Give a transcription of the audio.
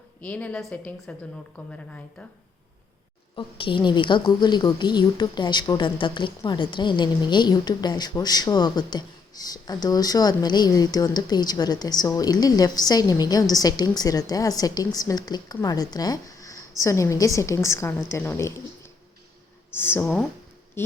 ಏನೆಲ್ಲ ಸೆಟ್ಟಿಂಗ್ಸ್ ಅದು ನೋಡ್ಕೊಂಬರೋಣ, ಆಯಿತಾ? ಓಕೆ, ನೀವೀಗ ಗೂಗಲಿಗೆ ಹೋಗಿ ಯೂಟ್ಯೂಬ್ ಡ್ಯಾಶ್ಬೋರ್ಡ್ ಅಂತ ಕ್ಲಿಕ್ ಮಾಡಿದ್ರೆ ಇಲ್ಲಿ ನಿಮಗೆ YouTube dashboard show ಆಗುತ್ತೆ. ಅದು ಶೋ ಆದಮೇಲೆ ಈ ರೀತಿ ಒಂದು ಪೇಜ್ ಬರುತ್ತೆ. ಸೊ ಇಲ್ಲಿ ಲೆಫ್ಟ್ ಸೈಡ್ ನಿಮಗೆ ಒಂದು ಸೆಟ್ಟಿಂಗ್ಸ್ ಇರುತ್ತೆ. ಆ ಸೆಟ್ಟಿಂಗ್ಸ್ ಮೇಲೆ ಕ್ಲಿಕ್ ಮಾಡಿದ್ರೆ ಸೊ ನಿಮಗೆ ಸೆಟ್ಟಿಂಗ್ಸ್ ಕಾಣುತ್ತೆ ನೋಡಿ. ಸೊ ಈ